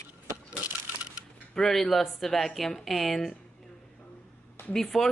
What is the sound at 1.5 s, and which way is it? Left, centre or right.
Speech, centre.